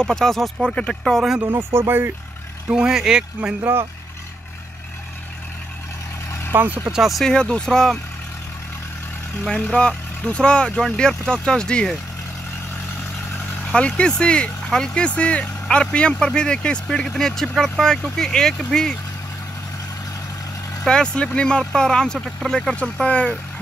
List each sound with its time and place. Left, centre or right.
0.0 s speech: centre
1.5 s speech: right
2.7 s speech: centre
6.5 s speech: right
6.9 s speech: centre
7.2 s speech: centre
9.5 s speech: centre
13.7 s speech: centre
20.8 s speech: centre